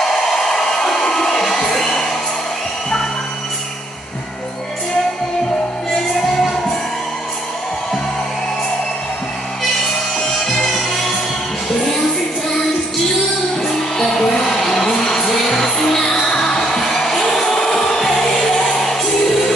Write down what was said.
Everybody do a brand new dance now.